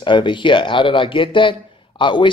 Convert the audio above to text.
over here. How did I get that? I always